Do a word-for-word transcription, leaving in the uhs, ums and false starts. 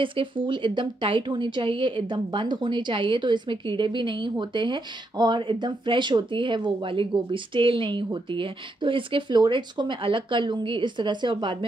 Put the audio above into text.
इसके फूल एकदम टाइट होने चाहिए, एकदम बंद होने चाहिए, तो इसमें कीड़े भी नहीं होते हैं और एकदम फ्रेश होती है वो वाली गोभी, स्टेल नहीं होती है। तो इसके फ्लोरेट्स को मैं अलग कर लूँगी इस तरह से और बाद में।